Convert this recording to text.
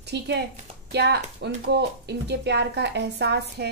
ठीक है, क्या उनको इनके प्यार का एहसास है?